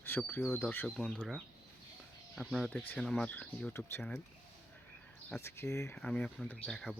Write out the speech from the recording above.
সুপ্রিয় দর্শক বন্ধুরা, আপনারা দেখছেন আমার ইউটিউব চ্যানেল। আজকে আমি আপনাদের দেখাবো।